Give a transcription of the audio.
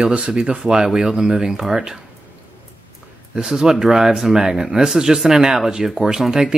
This would be the flywheel, the moving part. This is what drives a magnet. And this is just an analogy, of course. Don't take the